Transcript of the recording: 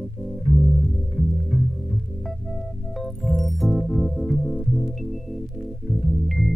(no speech)